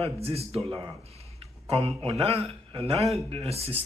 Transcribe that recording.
10 dollars. Comme on a un système.